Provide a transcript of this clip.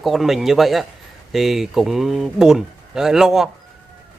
Con mình như vậy á thì cũng buồn, lo.